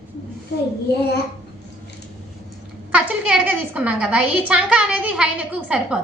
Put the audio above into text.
ఖర్చులకి ఏడకే తీసుకున్నాం కదా, ఈ చంక అనేది హై నెక్ సరిపోదు.